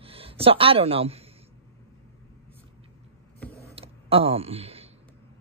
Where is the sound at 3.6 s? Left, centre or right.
Centre.